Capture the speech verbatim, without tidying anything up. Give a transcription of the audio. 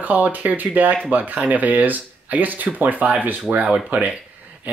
Call a tier two deck, but kind of is. I guess two point five is where I would put it.